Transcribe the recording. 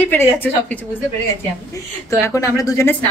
পেরে যাচ্ছে সবকিছু, বুঝতে পেরে গেছি আমি। তো এখন আমরা দুজনে স্নান।